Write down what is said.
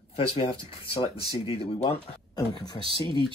First we have to select the CD that we want, and we can press CD